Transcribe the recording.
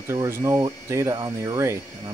There was no data on the array, and I'm